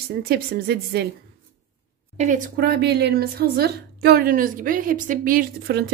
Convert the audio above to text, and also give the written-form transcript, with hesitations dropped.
Şimdi tepsimize dizelim. Evet, kurabiyelerimiz hazır. Gördüğünüz gibi hepsi bir fırın.